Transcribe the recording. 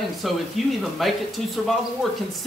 So if you even make it to Survival War, consider